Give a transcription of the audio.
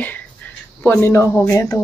8:45 हो गए तो।